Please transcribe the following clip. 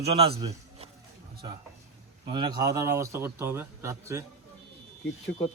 জন আসবে। আচ্ছা, ওখানে খাওয়া দাওয়ার ব্যবস্থা করতে হবে রাত্রে। কিচ্ছু।